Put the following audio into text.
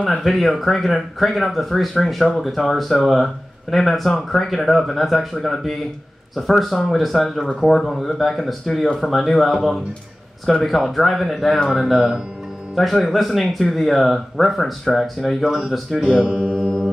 On that video, cranking up the three-string shovel guitar. So we named that song "Cranking It Up," and that's actually going to be the first song we decided to record when we went back in the studio for my new album. It's going to be called "Driving It Down," and it's actually listening to the reference tracks. You know, you go into the studio.